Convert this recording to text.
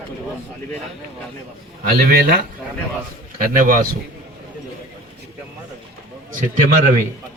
Alivela కర్ణవాసు, Chittemma Ravi.